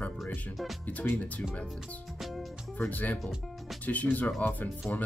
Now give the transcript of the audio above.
Preparation between the two methods. For example, tissues are often formalin.